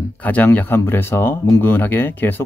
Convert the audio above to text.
가장 약한 불에서 뭉근하게 계속.